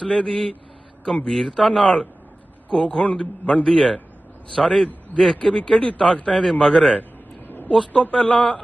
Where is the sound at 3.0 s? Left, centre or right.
Left.